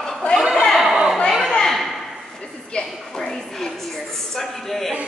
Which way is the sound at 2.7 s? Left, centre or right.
Left.